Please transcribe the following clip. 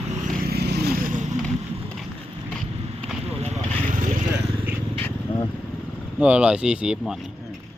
เออ โลละ 140 หมดนี่